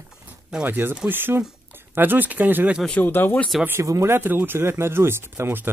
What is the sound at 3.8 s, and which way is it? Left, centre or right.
Speech, right.